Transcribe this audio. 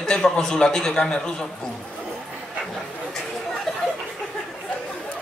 Estepa con su latica de carne rusa. Boom.